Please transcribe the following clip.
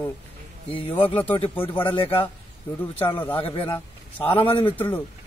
ఈ యువకులతోటి పోటీ పడలేక యూట్యూబ్ ఛానల్ రాకపోయినా చాలా మంది మిత్రులు.